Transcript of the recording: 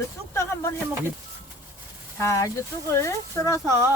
쑥떡 한번 해먹게. 자, 이제 쑥을 쓸어서.